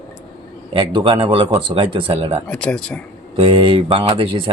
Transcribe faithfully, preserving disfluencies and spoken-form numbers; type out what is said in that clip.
এক দোকানে বলে খরচ খাইতো ছেলেটা। আচ্ছা আচ্ছা। তো এই বাংলাদেশি।